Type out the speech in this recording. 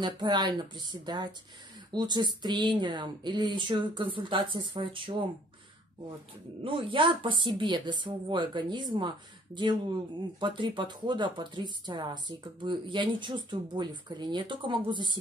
Правильно приседать, лучше с тренером или еще консультации с врачом. Вот. Ну, я по себе, для своего организма делаю по 3 подхода по 30 раз. И как бы я не чувствую боли в колене, я только могу за себя.